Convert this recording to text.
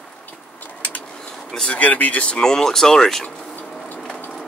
And this is going to be just a normal acceleration.